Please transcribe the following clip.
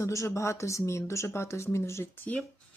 Дуже багато змін в житті.